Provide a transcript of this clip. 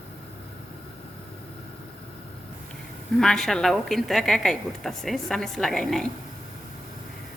মাশাআল্লাহ, ও কিন্তু একা একাই ঘুরতেছে, চামিচ লাগাই নাই।